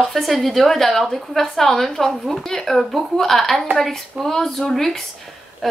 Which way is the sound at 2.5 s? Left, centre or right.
Centre.